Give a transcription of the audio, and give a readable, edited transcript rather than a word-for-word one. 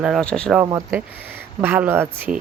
আল্লাহর অশেষ রহমতে ভালো আছি।